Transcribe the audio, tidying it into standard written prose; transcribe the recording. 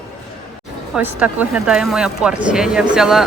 Ось так виглядає моя порція. Я взяла.